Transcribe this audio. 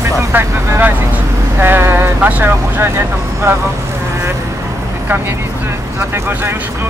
Tutaj, by wyrazić nasze oburzenie tą sprawą kamienicy, dlatego że już